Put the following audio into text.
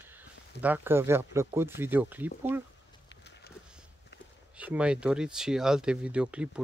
Dacă v-a plăcut videoclipul și mai doriți și alte videoclipuri.